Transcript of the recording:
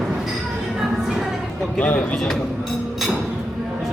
Ha, video.